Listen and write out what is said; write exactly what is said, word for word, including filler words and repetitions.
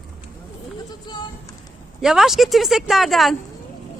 Yavaş git tümseklerden.